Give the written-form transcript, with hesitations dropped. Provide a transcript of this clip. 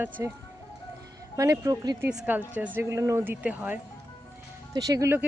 আছে, মানে প্রকৃতি স্কাল্পচার যেগুলো নদীতে হয়, তো সেগুলোকে।